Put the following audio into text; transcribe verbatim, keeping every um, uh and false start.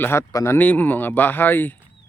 Lahat pananim, mga bahay.